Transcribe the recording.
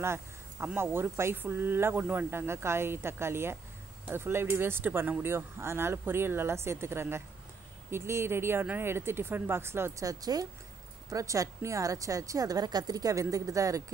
அம்மா ஒரு பை ஃபுல்லாக கொண்டு வந்துட்டாங்க காய் தக்காளியை. அது ஃபுல்லாக இப்படி வேஸ்ட்டு பண்ண முடியும், அதனால் பொரியலெல்லாம் சேர்த்துக்கிறாங்க. இட்லி ரெடி ஆனோடனே எடுத்து டிஃபன் பாக்ஸில் வச்சாச்சு. அப்புறம் சட்னி அரைச்சாச்சு. அது வேறு கத்திரிக்காய் வெந்துக்கிட்டு தான் இருக்குது.